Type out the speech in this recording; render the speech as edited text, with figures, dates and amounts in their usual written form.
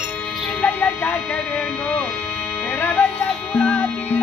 பிள்ளையை காக்க வேண்டும்.